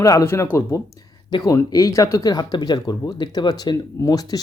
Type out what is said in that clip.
আমরা আলোচনা করব। দেখুন, এই জাতকের হাতটা বিচার করব। দেখতে পাচ্ছেন মস্তিষ্ক।